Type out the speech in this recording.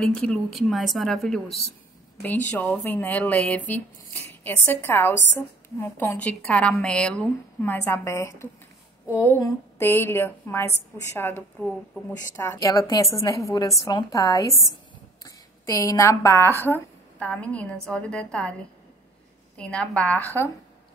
Olhem que look mais maravilhoso. Bem jovem, né? Leve. Essa calça, no tom de caramelo mais aberto, ou um telha mais puxado pro mostarda. Ela tem essas nervuras frontais. Tem na barra, tá, meninas? Olha o detalhe. Tem na barra.